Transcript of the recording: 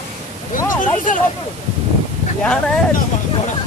யானை.